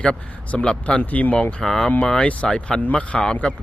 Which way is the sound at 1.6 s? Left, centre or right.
Centre.